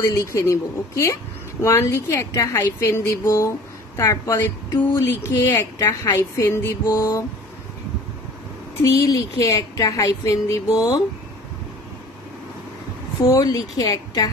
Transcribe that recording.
লিখে নিব। ওকে, 1 লিখে একটা হাইফেন দিব, তারপরে 2 লিখে একটা হাইফেন দিব, 3 লিখে একটা হাইফেন দিব, 4 লিখে একটা।